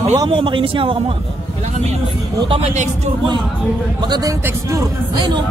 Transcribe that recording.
Hawakan mo kung makinis nga, hawakan mo nga. Kailangan may apoy. Puta, may texture, boy. Maganda yung texture. Ayun oh.